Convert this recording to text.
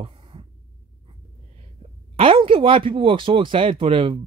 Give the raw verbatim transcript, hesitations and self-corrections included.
I don't get why people were so excited for the.